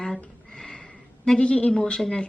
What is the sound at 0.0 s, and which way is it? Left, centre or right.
A woman's voice, centre.